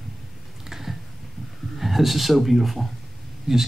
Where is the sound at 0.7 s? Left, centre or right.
Centre.